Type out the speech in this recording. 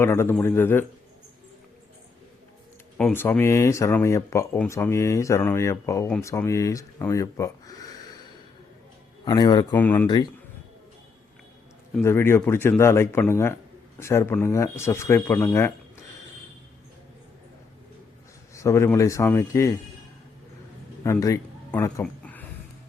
நடந்து முடிந்தது. ஓம் சாமியே சரணமையப்பா, ஓம் சாமியே சரணமையப்பா, ஓம் சாமியே சரணமையப்பா. அனைவருக்கும் நன்றி. இந்த வீடியோ பிடிச்சிருந்தா லைக் பண்ணுங்கள், ஷேர் பண்ணுங்கள், சப்ஸ்கிரைப் பண்ணுங்கள். சபரிமலை சாமிக்கு நன்றி, வணக்கம்.